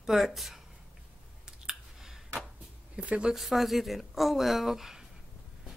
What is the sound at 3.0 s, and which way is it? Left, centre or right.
Speech, centre.